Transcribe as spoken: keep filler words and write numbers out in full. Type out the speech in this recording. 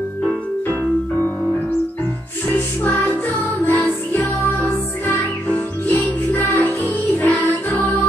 Przyszła do nas wiosna, piękna i radosna.